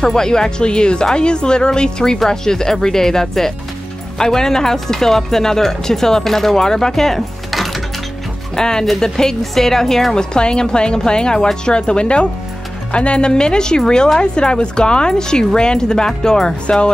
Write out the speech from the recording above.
For what you actually use. I use literally 3 brushes every day. That's it. I went in the house to fill up another water bucket, and the pig stayed out here and was playing and playing and playing. I watched her out the window, and then the minute she realized that I was gone, she ran to the back door. So